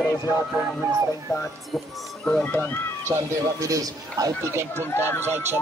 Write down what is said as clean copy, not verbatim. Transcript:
Beltrán, Charlie Ramírez, ahí pica en punta, vamos al.